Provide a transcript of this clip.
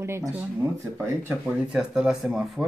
Mașinuțe pe aici, poliția stă la semafor.